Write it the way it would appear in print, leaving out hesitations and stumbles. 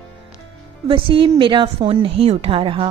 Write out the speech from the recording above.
वसीम मेरा फ़ोन नहीं उठा रहा।